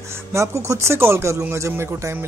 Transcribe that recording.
मैं आपको खुद से कॉल कर लूँगा जब मेरे को टाइम।